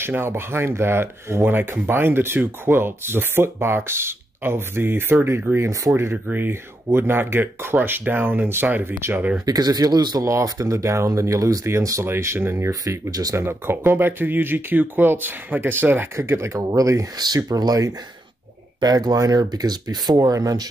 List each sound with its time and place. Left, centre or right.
0.0 s speech: right
9.5 s speech: right
10.4 s speech: right
12.8 s speech: right
13.4 s speech: right
16.2 s speech: right
17.5 s speech: right